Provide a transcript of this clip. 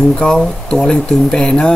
Nkauj tuav leej twg npe na.